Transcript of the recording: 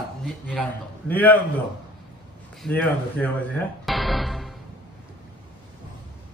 2ラウンド。 2ラウンド。2ラウンド KO 勝ちね。